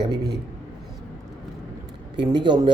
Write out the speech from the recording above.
ครับพี่ๆ พิมพ์นิยมเนื้อ